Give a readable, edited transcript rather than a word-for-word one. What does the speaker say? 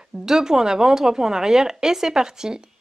2 points en avant, 3 points en arrière et c'est parti.